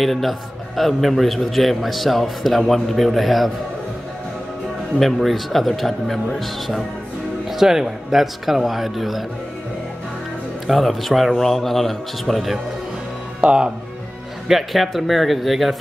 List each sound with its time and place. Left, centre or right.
0.0 s a man's voice: centre
4.9 s a man's voice: centre
7.4 s a man's voice: centre
10.7 s a man's voice: centre
13.4 s speech: centre
14.5 s a man's voice: centre